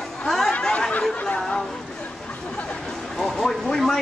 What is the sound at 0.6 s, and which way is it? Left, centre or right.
Chatter, centre.